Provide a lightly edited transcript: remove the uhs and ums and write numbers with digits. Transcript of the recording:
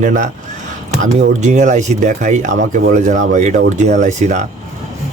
না। আমি অরিজিনাল আইসি দেখাই, আমাকে বলে যে না ভাই, এটা অরিজিনাল আইসি না।